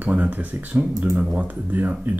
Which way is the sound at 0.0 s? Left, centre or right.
Right.